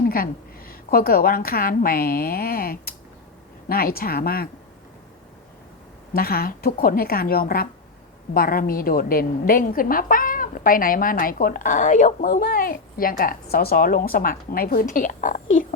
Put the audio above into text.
กัน คนเกิดวันอังคารแหม น่าอิจฉามาก นะคะ ทุกคนให้การยอมรับ บารมีโดดเด่น เด้งขึ้นมาป๊าบไปไหนมาไหนคนเออยกมือไหว้ยังกับสสลงสมัครในพื้นที่เอ้ย